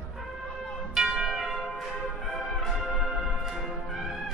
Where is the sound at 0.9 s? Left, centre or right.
Centre.